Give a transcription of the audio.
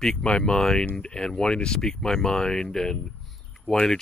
Speak my mind and wanting to speak my mind and wanting to